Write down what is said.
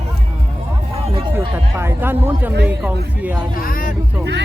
ในคิวถัดไปด้านนู้นจะมีกองเชียร์อยู่นะคุณผู้ชม